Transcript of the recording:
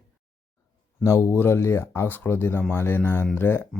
ನಾವು ಊರಲ್ಲಿ ಹಾಕ್ಸ್ಕೊಳ್ಳೋದಿಲ್ಲ ಮಾಲೆನ ಅಂದರೆ.